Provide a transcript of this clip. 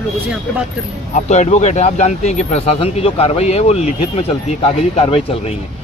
लोगों से यहाँ पे बात कर ली। आप तो एडवोकेट हैं, आप जानते हैं कि प्रशासन की जो कार्रवाई है वो लिखित में चलती है, कागजी कार्रवाई चल रही है।